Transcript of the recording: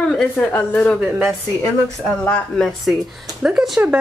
Room isn't a little bit messy. It looks a lot messy. Look at your